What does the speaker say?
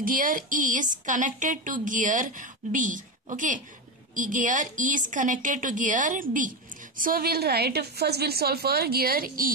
Gear E is connected to gear B. Okay, gear E is connected to gear B. So we'll write, first we'll solve for gear E.